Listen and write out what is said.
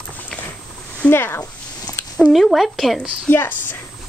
Now. New Webkinz. Yes.